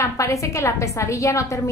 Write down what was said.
Parece que la pesadilla no termina.